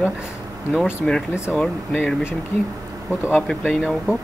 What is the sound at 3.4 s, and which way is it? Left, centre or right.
Speech, centre.